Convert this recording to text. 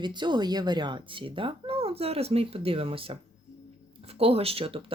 Від цього є варіації. Да? Ну, от зараз ми і подивимося, в кого що. Тобто.